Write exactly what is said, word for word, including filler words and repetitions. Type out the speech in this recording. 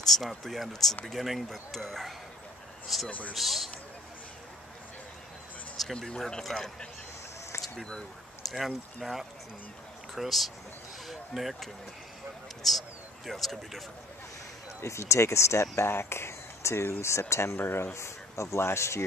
It's not the end, it's the beginning, but uh, still there's, it's gonna be weird without him. It's gonna be very weird. And Matt and Chris and Nick, and it's, yeah, it's gonna be different. If you take a step back to September of, of last year,